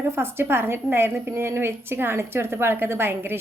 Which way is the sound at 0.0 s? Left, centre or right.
Right.